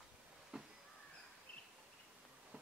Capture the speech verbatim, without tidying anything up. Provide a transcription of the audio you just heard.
(no speech)